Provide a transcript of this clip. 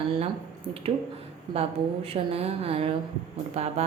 আনলাম একটু, বাবু সোনা আর ওর বাবা।